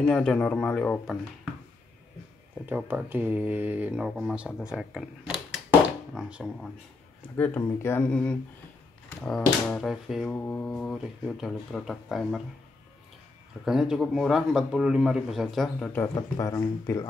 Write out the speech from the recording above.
Ini ada normally open. Kita coba di 0,1 second langsung on. Oke, demikian review dari produk timer. Harganya cukup murah, 45.000 saja, udah dapat barang build.